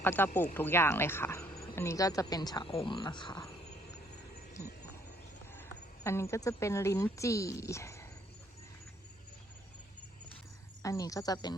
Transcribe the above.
ก็จะปลูกทุกอย่างเลยค่ะ อันนี้ก็จะเป็นชะอมนะคะ อันนี้ก็จะเป็นลิ้นจี่ อันนี้ก็จะเป็น